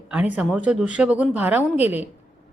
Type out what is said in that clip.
आणि समोरचं दृश्य बघून भारावून गेले.